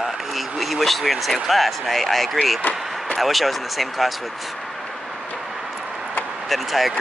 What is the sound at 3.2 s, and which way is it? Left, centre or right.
Speech, centre.